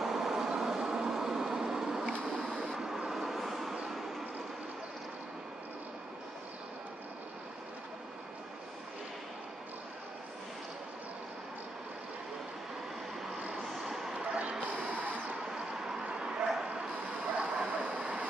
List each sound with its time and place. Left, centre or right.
0.0 s vehicle: centre
2.3 s printer: right
2.8 s vehicle: centre
13.7 s vehicle: centre
14.3 s bow-wow: right
14.7 s vehicle: right
15.5 s dog: centre
16.6 s vehicle: right